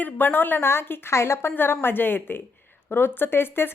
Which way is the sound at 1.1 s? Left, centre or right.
Left.